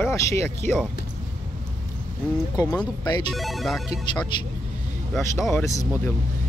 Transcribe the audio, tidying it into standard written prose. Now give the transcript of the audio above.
Eu achei aqui, ó, um comando pad da Quickshot. Eu acho da hora esses modelos.